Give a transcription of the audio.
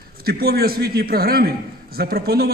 В типовій освітній програмі запропоновано.